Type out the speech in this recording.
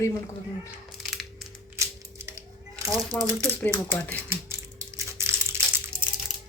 ಮಾಡ್ಕೋಬೇಕು ನೋಡ್ರಿ. ಆಫ್ ಮಾಡಿಬಿಟ್ಟು ಸ್ಪ್ರೇ ಮಾಡ್ಕೊತೀನಿ.